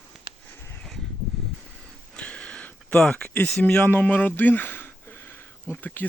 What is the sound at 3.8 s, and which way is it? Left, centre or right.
Speech, left.